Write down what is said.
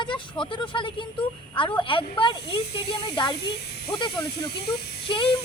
2017 সালে কিন্তু আরও একবার এই স্টেডিয়ামে ডার্বি হতে চলেছিল, কিন্তু সেই